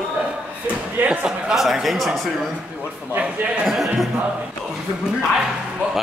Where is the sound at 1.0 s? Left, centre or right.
Centre.